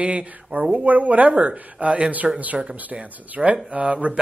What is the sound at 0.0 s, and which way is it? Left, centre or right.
Speech, right.